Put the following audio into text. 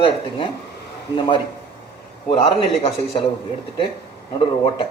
எடுத்துங்க. இந்த மாதிரி ஒரு அரை நெல்லிக்காய் சைஸ் அளவுக்கு எடுத்துகிட்டு நடுவில் ஓட்டை.